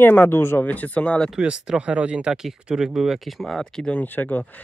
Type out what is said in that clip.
Nie ma dużo, wiecie co, no ale tu jest trochę rodzin takich, których były jakieś matki do niczego.